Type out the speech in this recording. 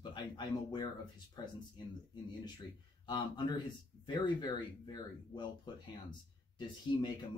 But I'm aware of his presence in the industry. Under his very, very, very well put hands, does he make a